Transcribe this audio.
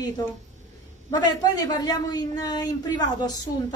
Vabbè, poi ne parliamo in privato, Assunta.